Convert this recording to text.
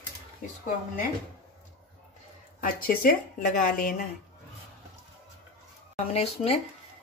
इसको हमने अच्छे से लगा लेना है। हमने इसमें।